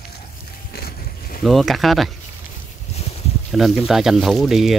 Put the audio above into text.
Lúa cắt hết rồi, cho nên chúng ta tranh thủ đi.